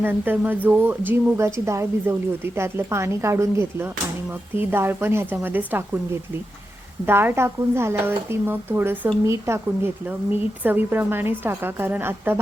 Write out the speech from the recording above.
नंतर मग जी मुगाची डाळ भिजवली होती त्यातलं पाणी काढून घेतलं आणि मग ती डाळ पण ह्याच्यामध्येच टाकून घेतली. डाळ टाकून झाल्यावरती मग थोडंसं मीठ टाकून घेतलं. मीठ चवीप्रमाणेच टाका, कारण आत्ता.